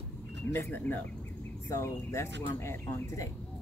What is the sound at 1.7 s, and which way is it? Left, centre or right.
Speech, left.